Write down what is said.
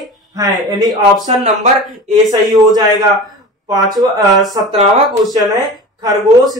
हैं, यानी option number A सही हो जाएगा। 17वां क्वेश्चन है, खरगोश।